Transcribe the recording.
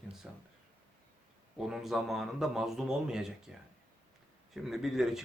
insandır. Onun zamanında mazlum olmayacak yani. Şimdi birileri